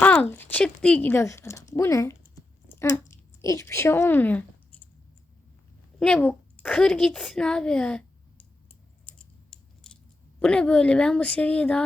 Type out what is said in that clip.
Al, çıktı 2 dakikada. Bu ne? Ha, hiçbir şey olmuyor. Ne bu? Kır gitsin abi ya. Bu ne böyle? Ben bu seriye daha